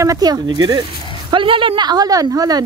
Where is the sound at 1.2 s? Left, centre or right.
Right.